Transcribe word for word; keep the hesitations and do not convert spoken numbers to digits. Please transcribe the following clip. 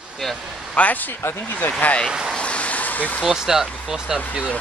Yeah. I actually, I think he's okay. We forced out, we forced out a few little.